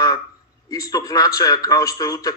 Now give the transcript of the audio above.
istog značaja kao što je utakmica.